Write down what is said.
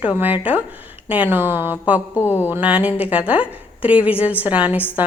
Tomato నేను పప్పు నానింది కదా, 3 విజిల్స్ రానిస్తాను.